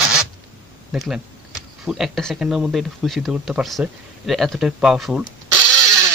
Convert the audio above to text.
দেখলেন, ফুল একটা সেকেন্ডের মধ্যে এটা ফুল সিদ্ধ করতে পারছে। এটা এতটাই পাওয়ারফুল।